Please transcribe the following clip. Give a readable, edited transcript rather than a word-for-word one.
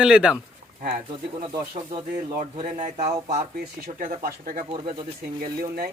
দাম। হ্যাঁ, যদি কোনো দর্শক যদি লট ধরে নেয় তাও পার পিস 66,500 টাকা পড়বে, যদি সিঙ্গেললিও নেয়।